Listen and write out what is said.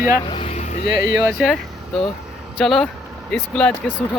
এই যে ইয়ে আছে। তো চলো স্কুলে আজকে শ্যুট।